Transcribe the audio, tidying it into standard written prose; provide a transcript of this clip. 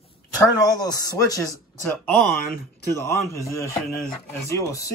Turn all those switches to on, to the on position, as you will see.